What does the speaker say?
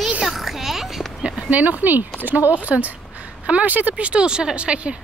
Middag, hè? Ja, nee, nog niet. Het is nog ochtend. Ga maar zitten op je stoel, schatje.